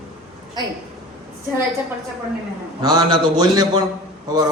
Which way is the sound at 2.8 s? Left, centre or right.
Centre.